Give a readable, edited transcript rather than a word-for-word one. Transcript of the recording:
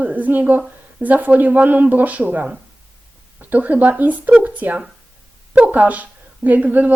Z niego zafoliowaną broszurę. To chyba instrukcja. Pokaż. Greg wyrwał.